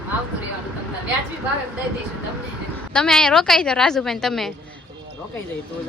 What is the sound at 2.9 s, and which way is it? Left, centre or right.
A woman's voice, centre.